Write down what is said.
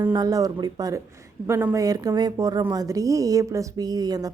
நாளில் அவர் முடிப்பார். இப்போ நம்ம ஏற்கனவே போடுற மாதிரி ஏ ப்ளஸ் பி அந்த.